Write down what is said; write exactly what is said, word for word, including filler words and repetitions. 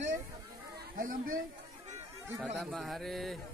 Sada mahari.